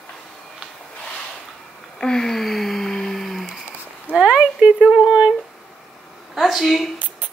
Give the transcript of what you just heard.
Hi, little one. Hachi.